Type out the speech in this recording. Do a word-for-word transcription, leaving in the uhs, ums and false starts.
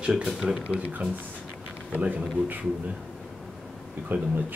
Cataract because you can't, the light cannot go through there. We call it the mature.